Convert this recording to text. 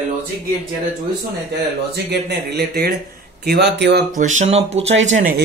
Logic gate જ્યારે જોઈશું ને, ત્યારે લોજિક ગેટને રિલેટેડ કેવા કેવા ક્વેશ્ચનો પૂછાય છે ને.